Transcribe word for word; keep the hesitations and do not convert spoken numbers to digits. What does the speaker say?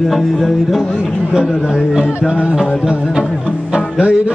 Da da da da da da.